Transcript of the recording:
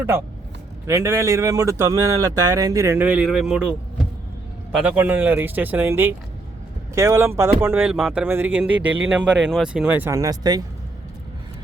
2023 9 నెలల తయారైంది. 2023 11 నెలల రిజిస్ట్రేషన్ అయింది. కేవలం 11,000 మాత్రమే తిరిగింది. ఢిల్లీ number, NOC, invoice అన్నీ వస్తాయి.